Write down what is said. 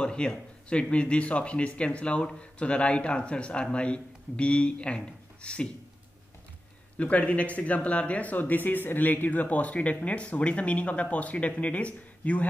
Here. So it means this option is cancelled out. So the right answers are my B and C. Look at the next example are there. So this is related to apostrophe definite. So what is the meaning of the apostrophe definite is, you